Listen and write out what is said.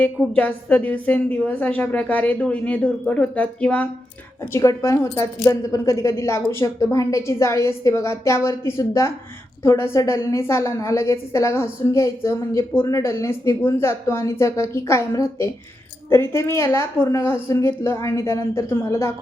खूप जास्त दिवसेंदिवस अशा प्रकारे धुळीने धुरकट होतात किंवा चिकट पण होतात, गंज पण कधी कधी लागू शकतो. भांड्याची जाळी असते बघा, त्यावरती सुद्धा थोडंसं डलनेस आला ना लगेच त्याला घासून घ्यायचं, म्हणजे पूर्ण डलनेस निघून जातो आणि चकाकी कायम राहते. तर इथे मी याला पूर्ण घासून घेतलं आणि त्यानंतर तुम्हाला दाखवते.